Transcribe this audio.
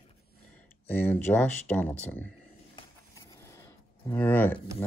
And Josh Donaldson. All right.